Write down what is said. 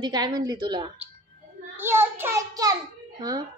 ती काय म्हणली तुला? हा.